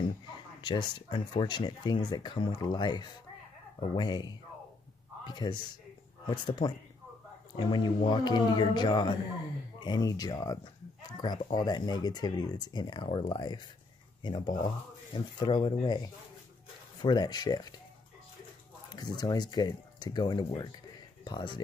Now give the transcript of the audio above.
And just unfortunate things that come with life away. Because what's the point? And when you walk into your job, any job, grab all that negativity that's in our life in a ball and throw it away for that shift. Because it's always good to go into work positive.